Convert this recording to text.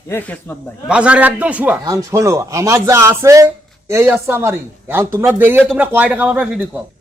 এ কেসমত ভাই, বাজারে একদম শুয়া। এখন শোনো, আমার যা আছে এই আছে আমারই। এখন তোমরা দিয়ে তোমরা কয় টাকা পাবে সেটি কও।